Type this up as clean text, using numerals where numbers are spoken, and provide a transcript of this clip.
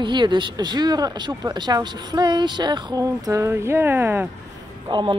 Hier dus zure soepen, sausen, vlees en groenten. Ja. Allemaal.